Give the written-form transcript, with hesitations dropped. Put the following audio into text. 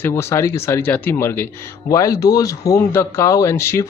वो सारी की सारी जाति मर गई। While those whom the cow and sheep